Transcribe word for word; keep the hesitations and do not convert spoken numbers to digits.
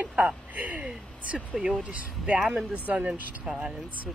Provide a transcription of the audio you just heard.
Ja, zypriotisch wärmende Sonnenstrahlen zu